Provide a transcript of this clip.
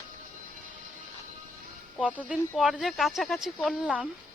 কতদিন পর যে কাছাকাছি করলাম।